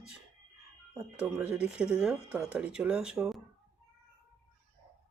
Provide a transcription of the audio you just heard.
আর তোমরা যদি খেতে যাও তাড়াতাড়ি চলে আসো।